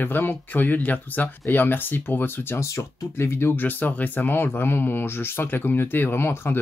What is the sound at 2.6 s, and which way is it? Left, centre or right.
Speech, left.